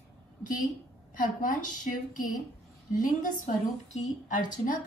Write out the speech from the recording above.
ये भगवान शिव के लिंग स्वरूप की अर्चना।